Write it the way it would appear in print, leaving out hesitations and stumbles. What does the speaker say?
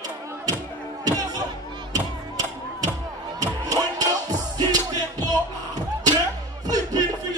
When the DJ go, yeah, flipping for.